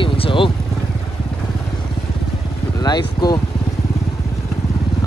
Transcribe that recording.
हुन्छ हो लाइफको।